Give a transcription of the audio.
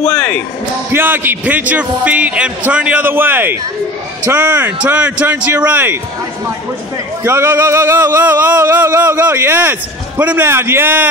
Way. Pianki, pinch your feet and turn the other way. Turn, turn, turn to your right. Go, go, go, go, go, go, go, go, go, go. Yes. Put him down. Yes.